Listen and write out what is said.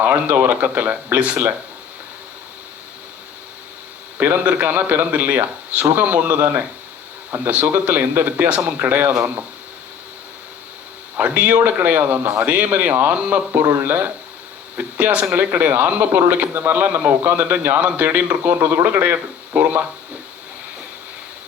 ஆழ்ந்த உறக்கத்துல பிளிஸ்ல பிறந்திருக்கானா பிறந்து இல்லையா? சுகம் ஒண்ணு தானே. அந்த சுகத்துல எந்த வித்தியாசமும் கிடையாது, ஒன்றும் அடியோட கிடையாது ஒன்றும். அதே மாதிரி ஆன்ம பொருள்ல வித்தியாசங்களே கிடையாது. ஆன்ம பொருளுக்கு இந்த மாதிரிலாம் நம்ம உட்காந்துட்டு ஞானம் தேடின்னு இருக்கோன்றது கூட கிடையாது. போருமா?